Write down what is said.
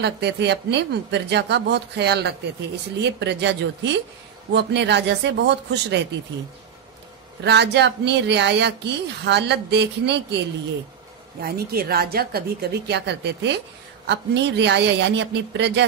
रखते थे, अपने प्रजा का बहुत ख्याल रखते थे, इसलिए प्रजा जो थी वो अपने राजा से बहुत खुश रहती थी। राजा अपनी रियाया की हालत देखने के लिए, यानी कि राजा कभी कभी क्या करते थे, अपनी रियाया यानी अपनी प्रजा।